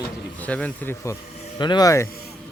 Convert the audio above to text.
734। Roni ভাই।